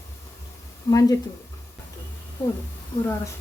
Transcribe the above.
மஞ்சத்தூள் போதும், ஒரு அரை.